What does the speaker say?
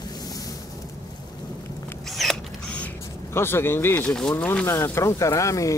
Cosa che invece con un troncarami